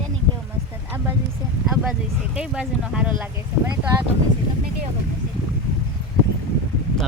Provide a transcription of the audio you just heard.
ને કેવો મસ્ત આ બાજુ છે, આ બાજુ છે. કઈ બાજુનો સારો લાગે છે? મને તો આ ગમે છે, તમને કયો ગમે છે?